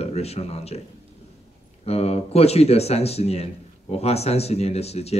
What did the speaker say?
Restaurant Andre。过去的30年，我花30年的时间。